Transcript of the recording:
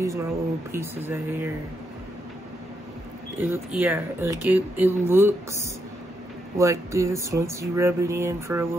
These my little pieces of hair. It looks like this once you rub it in for a little.